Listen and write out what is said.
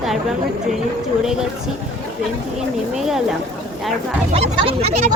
তারপর আমরা ট্রেনে চড়ে গেছি, ট্রেন থেকে নেমে গেলাম। তারপর আস্তে আস্তে হেঁটে।